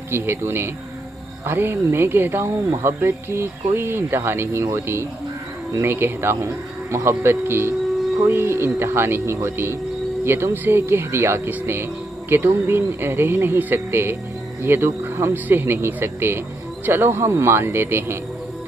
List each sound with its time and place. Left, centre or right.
0.1 s speech: right
15.3 s speech: right